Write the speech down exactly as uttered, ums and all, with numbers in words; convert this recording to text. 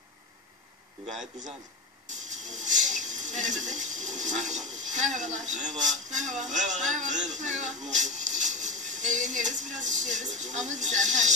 Gayet güzeldi. Merhaba de. Merhaba. Merhabalar. Merhaba. Merhaba. Merhaba. Merhaba. Merhaba. Eğleniyoruz, biraz üşüyoruz ama güzel her şey.